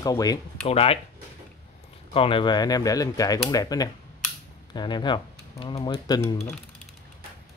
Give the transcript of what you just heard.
Câu biển, câu đáy. Con này về anh em để lên kệ cũng đẹp đó nè. Anh em thấy không? Nó mới tinh lắm.